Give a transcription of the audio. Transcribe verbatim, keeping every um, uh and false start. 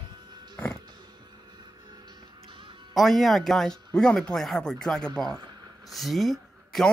Oh yeah, guys, we're gonna be playing Hyper Dragon Ball Z.